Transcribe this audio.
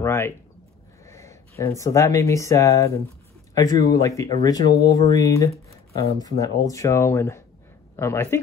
Right. And so that made me sad. And I drew like the original Wolverine from that old show. And I think